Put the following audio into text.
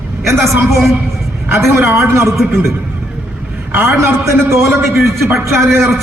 എന്താ സംഭവം? അദ്ദേഹം ഒരു ആടിനെ അറുത്തിട്ടുണ്ട്. ആടിനറുത്തതിന്റെ തോലൊക്കെ കിഴിച്ച് പക്ഷെ.